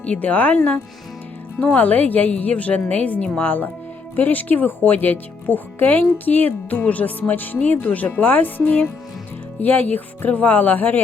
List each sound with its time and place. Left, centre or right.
0.0 s speech: left